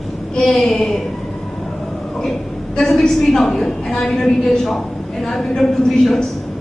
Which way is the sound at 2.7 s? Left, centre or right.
Centre.